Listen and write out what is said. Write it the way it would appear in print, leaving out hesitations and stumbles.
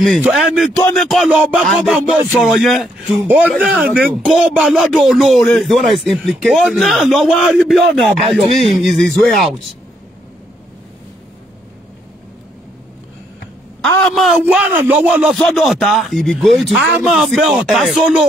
So ẹni tó ní kọ́ lọ bá kọ́ bá ń bọ̀ sọ̀rọ̀ yẹn, ó náà ní kó bá lọ́dọ̀ olóore. The one that is implicating Ó náà lọ wá rí bí ọ̀nà àbáyọ. And to him is his way out. A máa wá ràn lọ́wọ́ lọ sọ́dọ̀ ọ̀tá. He be going to A máa bẹ ọ̀tá sólò.